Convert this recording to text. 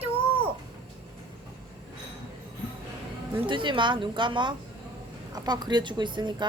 눈 뜨지 마. 눈 감아. 아빠 그려주고 있으니까.